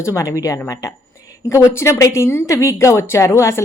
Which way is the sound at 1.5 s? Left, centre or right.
Left.